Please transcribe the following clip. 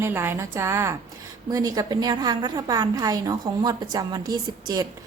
หลายๆเนาะจ้า มื้อนี้ก็เป็นแนวทางรัฐบาลไทยเนาะของงวดประจำวันที่ 17